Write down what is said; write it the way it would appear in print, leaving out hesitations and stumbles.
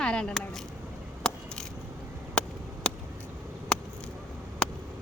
ആരാണ്ടുണ്ട് അവിടെ?